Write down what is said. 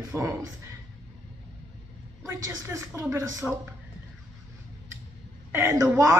Fumes with just this little bit of soap. And the water.